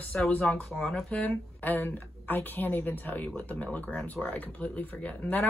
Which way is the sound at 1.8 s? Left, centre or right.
Left.